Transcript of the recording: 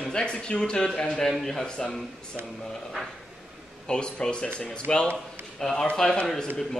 Is executed, and then you have some post-processing as well. R500 is a bit more